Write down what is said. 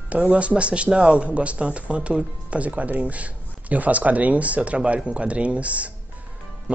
Então eu gosto bastante da aula, eu gosto tanto quanto fazer quadrinhos. Eu faço quadrinhos, eu trabalho com quadrinhos.